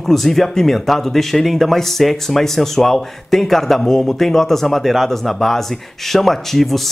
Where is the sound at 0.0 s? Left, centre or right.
Centre.